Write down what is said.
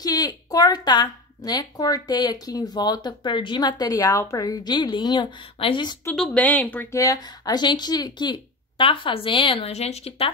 que cortar, né? Cortei aqui em volta, perdi material, perdi linha, mas isso tudo bem, porque a gente que tá fazendo, a gente que tá